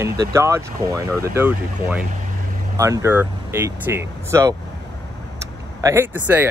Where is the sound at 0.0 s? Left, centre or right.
Centre.